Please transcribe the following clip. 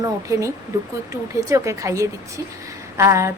ওঠেনি, ডুকু একটু উঠেছে, ওকে খাইয়ে দিচ্ছি। আর